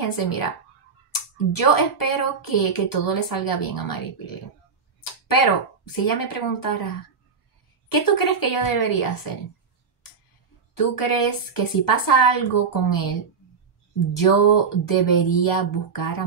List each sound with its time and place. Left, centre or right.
0.0 s speech: left
7.9 s speech: left
10.7 s speech: left